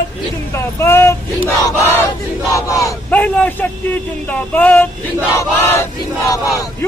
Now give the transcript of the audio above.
जिंदाबाद जिंदाबाद जिंदाबाद। महिला शक्ति जिंदाबाद जिंदाबाद जिंदाबाद।